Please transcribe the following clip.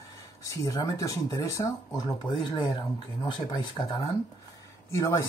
Si realmente os interesa, os lo podéis leer, aunque no sepáis catalán, y lo vais.